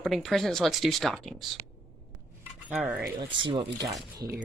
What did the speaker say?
Opening presents, let's do stockings. Alright, let's see what we got in here.